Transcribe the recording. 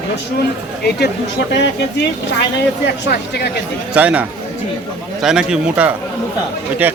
রসুন এইটা 200 টাকা কেজি, চায়না এসে 180 টাকা কেজি। চায়না? জি। চায়না কি মোটা? মোটা। ওইটা।